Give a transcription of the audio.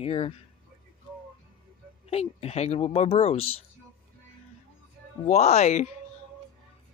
Here. Hanging with my bros. Why?